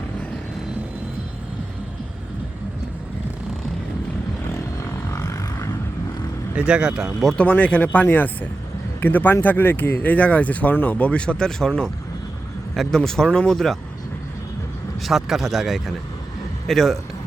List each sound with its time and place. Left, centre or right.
5.1 s vehicle: left
6.6 s speech: centre
7.3 s speech: centre
15.0 s speech: centre